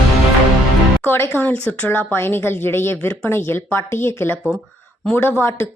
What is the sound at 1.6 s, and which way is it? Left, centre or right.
A woman's voice, centre.